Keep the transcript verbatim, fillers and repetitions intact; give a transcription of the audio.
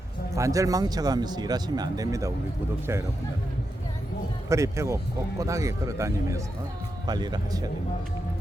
관절 망쳐가면서 일하시면 안 됩니다. 우리 구독자 여러분들. 허리 펴고 꼿꼿하게 걸어 다니면서 관리를 하셔야 됩니다.